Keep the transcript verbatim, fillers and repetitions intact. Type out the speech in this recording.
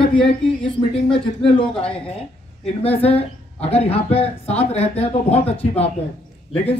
यह है कि इस मीटिंग में जितने लोग आए हैं, इनमें से अगर यहाँ पे साथ रहते हैं तो बहुत अच्छी बात है, लेकिन।